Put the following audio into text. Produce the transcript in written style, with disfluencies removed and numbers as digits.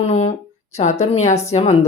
చాతుర్మాస్యమందురు.